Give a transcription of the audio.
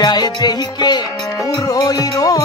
जाए देही के उ रोई।